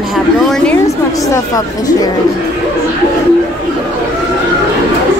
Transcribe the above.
Have nowhere near as much stuff up this year.